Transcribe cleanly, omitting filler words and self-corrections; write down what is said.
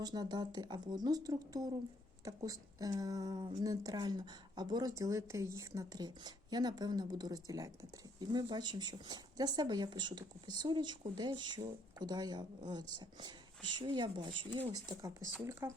Можна дати або одну структуру, таку нейтральну, або розділити їх на три. Я, напевно, буду розділяти на три. І ми бачимо, що для себе я пишу таку писулечку, де, що, куди я це. І що я бачу? Є ось така писулька.